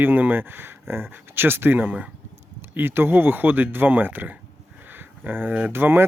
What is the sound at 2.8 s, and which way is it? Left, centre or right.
Speech, right.